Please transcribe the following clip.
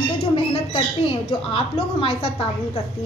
तो जो मेहनत करते हैं, जो आप लोग हमारे साथ ताउन करती।